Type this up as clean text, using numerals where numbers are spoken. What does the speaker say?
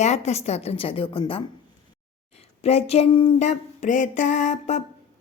ప్రయాత స్తోత్రం చదువుకుందాం. ప్రచండ ప్రతాప.